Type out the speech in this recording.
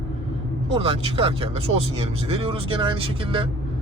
Buradan çıkarken de sol sinyalimizi veriyoruz gene aynı şekilde.